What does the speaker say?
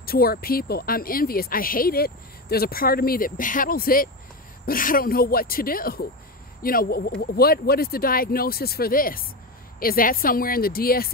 toward people. I'm envious. I hate it. There's a part of me that battles it, but I don't know what to do. You know, what is the diagnosis for this? Is that somewhere in the